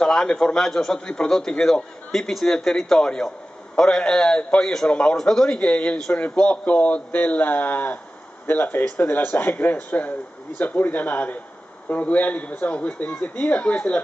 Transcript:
Salame, formaggio, sono tutti prodotti credo tipici del territorio. Ora, poi io sono Mauro Spadoni, che sono il cuoco della festa, della sagra di Sapori da Mare. Sono 2 anni che facciamo questa iniziativa, questa è la